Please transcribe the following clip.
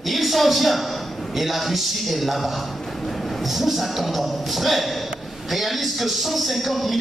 Il s'en vient et la Russie est là-bas. Vous attendons. Frère, réalise que 150 000.